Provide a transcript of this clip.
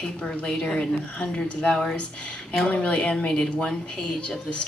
Paper later in hundreds of hours, I only really animated one page of the